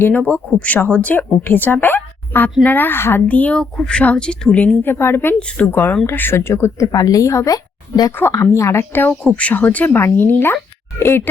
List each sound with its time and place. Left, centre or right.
0.0 s speech: left
5.4 s speech: centre
5.7 s a woman's voice: left
9.2 s speech: centre